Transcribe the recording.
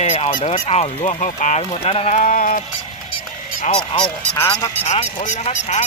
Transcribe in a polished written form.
เอาเดินเอาล่วงเข้าป่าไปหมดแล้วนะครับ เอาช้างครับช้างชนแล้วครับช้าง